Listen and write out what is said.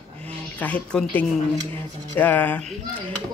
Kahit konting.